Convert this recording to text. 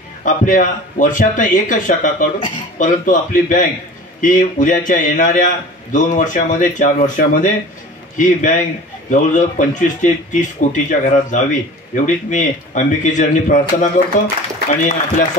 आपल्या वर्षातनं एकच शाखा काढू, परंतु आपली बँक ही उद्याच्या येणाऱ्या 2 वर्षामध्ये, 4 वर्षामध्ये ही बँक जवळजवळ 25 ते 30 कोटीच्या घरात जावी, एवढीच मी अंबिकेचरणी प्रार्थना करतो आणि आपल्या.